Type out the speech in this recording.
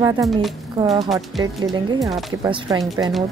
बाद हम एक हॉट प्लेट ले लेंगे, या आपके पास फ्राइंग पैन हो।